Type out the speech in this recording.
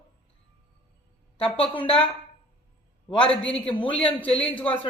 తప్పకుండా వారు దీనికి మూల్యం చెల్లించుకోవాల్సిన.